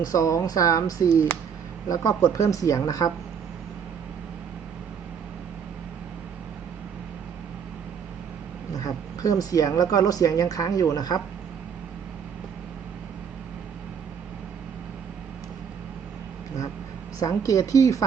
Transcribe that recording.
2 3 4 แล้วก็กดเพิ่มเสียงนะครับ เพิ่มเสียงแล้วก็ลดเสียงยังค้างอยู่นะครับ สังเกตที่